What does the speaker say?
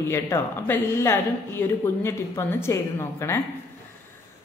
കേട്ടോ. അപ്പോൾ എല്ലാവരും ഈ ഒരു കുഞ്ഞു ടിപ്പൊന്ന് ചെയ്ത് നോക്കണേ.